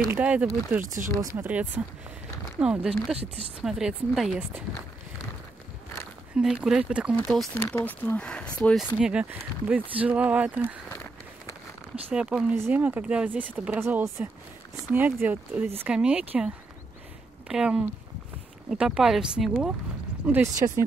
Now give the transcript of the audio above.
Льда это будет тоже тяжело смотреться. Ну, даже не то, что тяжело смотреться, надоест. Да и гулять по такому толстому-толстому слою снега будет тяжеловато. Потому что я помню зиму, когда вот здесь вот образовался снег, где вот эти скамейки прям утопали в снегу. Ну, то есть сейчас они